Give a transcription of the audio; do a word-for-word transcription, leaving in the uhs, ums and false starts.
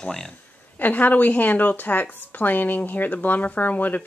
Plan. And how do we handle tax planning here at the Blummer Firm? What do